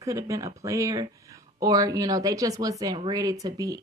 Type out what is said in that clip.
Could have been a player, or, you know, they just wasn't ready to be